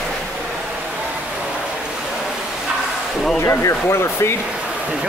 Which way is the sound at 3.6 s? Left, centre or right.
Left.